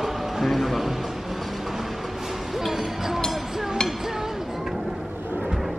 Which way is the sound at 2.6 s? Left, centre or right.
Centre.